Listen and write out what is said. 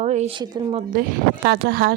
এই শীতের মধ্যে তাজা হাঁস।